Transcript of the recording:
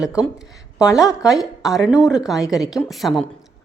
பலாக்காய் 600 காய்கறிக்கும் சமம்.